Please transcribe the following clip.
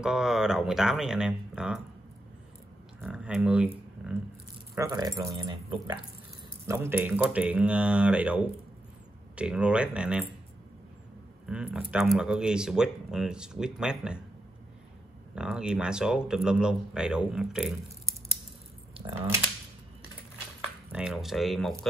Có đầu 18 đó nha anh em. Đó, 20, rất là đẹp luôn nha anh em. Đúc đặt đóng triện, có triện đầy đủ, triện Rolex nè anh em. Mặt trong là có ghi Swiss Made nè. Đó, ghi mã số tùm lum luôn, đầy đủ một triện. Đó, này là một sợi một.